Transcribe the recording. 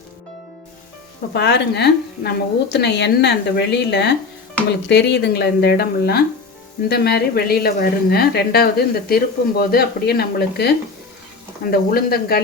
இப்போ பாருங்கள், நம்ம ஊற்றின எண்ணெய் அந்த வெளியில் உங்களுக்கு தெரியுதுங்களா? இந்த இடமெல்லாம் இந்த மாதிரி வெளியில் வருங்க. ரெண்டாவது இந்த திருப்பும் போது அப்படியே நம்மளுக்கு அந்த உளுந்தங்களி.